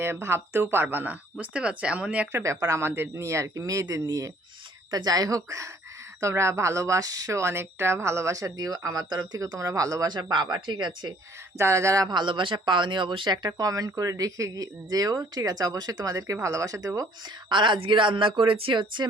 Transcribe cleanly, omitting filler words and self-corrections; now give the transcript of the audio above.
ভাবতেও পারবা না, বুঝতে পারছো? এমনই একটা ব্যাপার আমাদের নিয়ে আর কি, মেয়েদের নিয়ে। তা যাই হোক, তোমরা ভালোবাসো, অনেকটা ভালোবাসা দিও, আমার তরফ থেকেও তোমরা ভালোবাসা পাবা, ঠিক আছে? যারা যারা ভালোবাসা পাওনি অবশ্যই একটা কমেন্ট করে রেখে যেও, ঠিক আছে? অবশ্যই তোমাদেরকে ভালোবাসা দেবো। আর আজকে রান্না করেছি হচ্ছে।